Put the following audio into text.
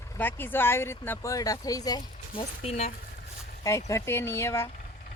બાકી જો આવી રીતના પરડા થઈ જાય મસ્તીના, કાંઈ ઘટે નહીં એવા.